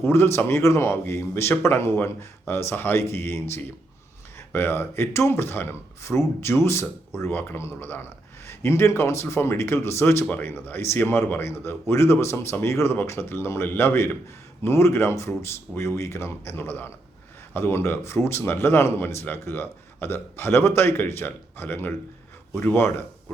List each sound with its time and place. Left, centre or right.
0.0 s speech: left